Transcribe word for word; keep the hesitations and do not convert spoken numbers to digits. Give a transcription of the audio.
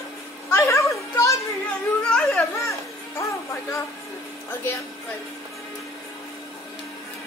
I haven't started yet, you got it, man. Oh my god. Again, like.